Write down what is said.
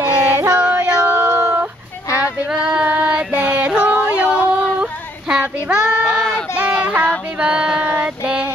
To you. Happy birthday to you. Happy birthday, Happy birthday.